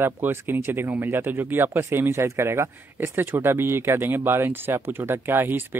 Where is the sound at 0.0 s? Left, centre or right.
Right.